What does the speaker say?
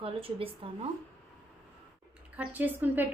చూపిస్తాను. కట్ చేసుకుని.